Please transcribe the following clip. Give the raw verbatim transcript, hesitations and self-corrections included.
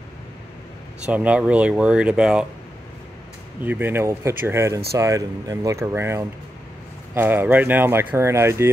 So I'm not really worried about you being able to put your head inside and, and look around. Uh, right now, my current idea